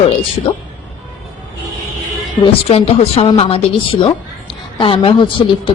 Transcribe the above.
ছিল। রেস্টুরেন্টটা হচ্ছে আমার মামাদেরই ছিল, তাই আমরা হচ্ছে লিফটে।